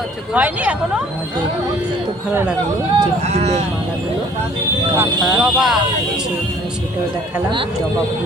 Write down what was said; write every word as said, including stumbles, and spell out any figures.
হয়নি এখনো। আমাদের এত ভালো লাগলো যে ফুলের মালাগুলো গাঁথা হচ্ছে এখানে, সেটাও দেখালাম। জবা ফুল।